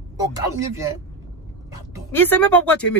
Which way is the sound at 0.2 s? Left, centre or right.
Centre.